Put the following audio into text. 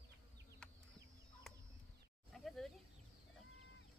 Anh cứ giữ đi.